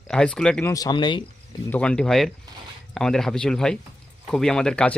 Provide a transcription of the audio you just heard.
High স্কুলের কিন্তু সামনেই দোকানটি ভাইয়ের, আমাদের হাফিজুল ভাই খুবই আমাদের কাছে।